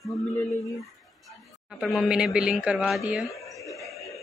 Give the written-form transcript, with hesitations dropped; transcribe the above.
Mummy ले लेगी। यहाँ पर मम्मी ने बिलिंग करवा दी है।